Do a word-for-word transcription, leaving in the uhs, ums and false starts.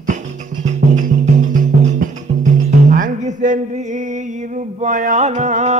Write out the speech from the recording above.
அங்கு சென்று இருப்பாயானால்.